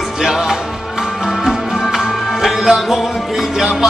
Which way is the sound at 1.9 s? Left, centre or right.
Centre.